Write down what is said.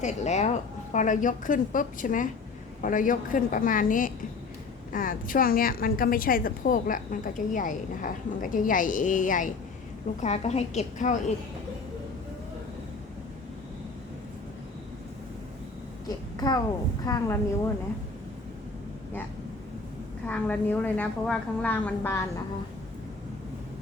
เสร็จแล้วพอเรายกขึ้นปุ๊บใช่ไหมพอเรายกขึ้นประมาณนี้ ช่วงเนี้ยมันก็ไม่ใช่สะโพกละมันก็จะใหญ่นะคะ มันก็จะใหญ่เอใหญ่ ลูกค้าก็ให้เก็บเข้าอีก เก็บเข้าข้างละนิ้วนะ เนี่ย ข้างละนิ้วเลยนะ เพราะว่าข้างล่างมันบานนะคะ